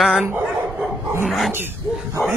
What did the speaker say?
No manches. A ver.